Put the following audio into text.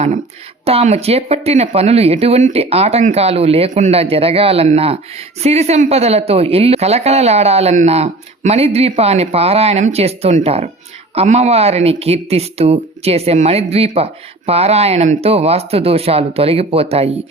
తాము చేపట్టిన పనులు ఎటువంటి ఆటంకాలు లేకుండా జరగాలన్నా, సిరి సంపదలతో ఇల్లు కలకలలాడాలన్నా మణిద్వీపాన్ని పారాయణం చేస్తుంటారు. అమ్మవారిని కీర్తిస్తూ చేసే మణిద్వీప పారాయణంతో వాస్తు దోషాలు తొలగిపోతాయి.